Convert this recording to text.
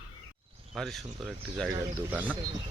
ভারী সুন্দর একটি জায়গার দোকান।